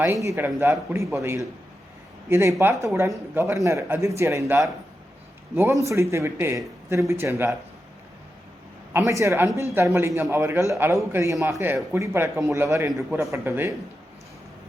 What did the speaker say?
மயங்கி கிடந்தார் குடிபோதையில். இதை பார்த்தவுடன் கவர்னர் அதிர்ச்சி அடைந்தார். முகம் சுளித்துவிட்டு திரும்பிச் சென்றார். அமைச்சர் அன்பில் தர்மலிங்கம் அவர்கள் அளவுக்கு அதிகமாக குடிப்பழக்கம் உள்ளவர் என்று கூறப்பட்டது.